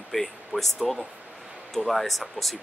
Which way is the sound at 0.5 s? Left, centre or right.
Right.